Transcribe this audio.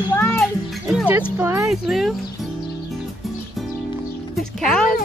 It's just flies, Lou. There's cows.